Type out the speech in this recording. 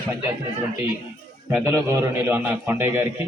పనిచేస్తున్నటువంటి పెద్దలు గౌరవనీయులు అన్న కొండయ్య గారికి.